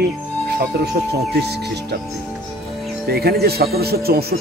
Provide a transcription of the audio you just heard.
1734 খ্রিস্টাব্দে। তো এখানে যে 1764